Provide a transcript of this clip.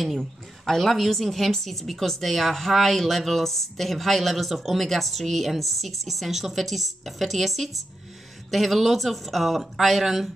I love using hempseeds because they are high levels, they have high levels of omega-3 and 6 essential fatty acids. They have lots of iron,